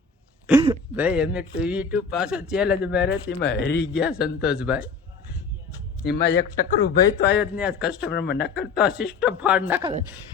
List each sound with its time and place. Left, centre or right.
0.5 s a sound: centre
0.9 s speech: centre
3.2 s speech: left
4.0 s speech: centre
6.1 s speech: left
7.4 s speech: centre
8.1 s speech: left
8.7 s speech: centre